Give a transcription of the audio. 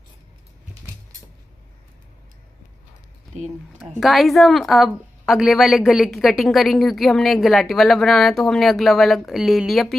3। Guys हम अब अगले वाले गले की कटिंग करेंगे क्योंकि हमने गलाटी वाला बनाना है तो हमने अगला वाला ले लिया।